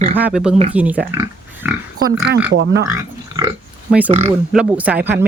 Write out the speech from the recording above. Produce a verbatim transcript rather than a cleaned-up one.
พาไปเบิ่งเมื่อกี้นี่ก็ ค่อนข้างผอมเนาะ ไม่สมบูรณ์ระบุสายพันธุ์